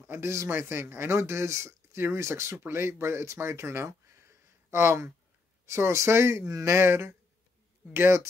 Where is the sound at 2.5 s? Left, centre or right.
Right.